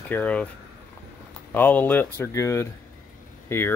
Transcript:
Care of. All the lips are good here.